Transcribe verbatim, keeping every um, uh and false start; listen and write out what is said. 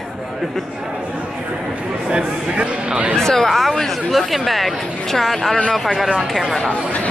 So I was looking back, trying, I don't know if I got it on camera or not.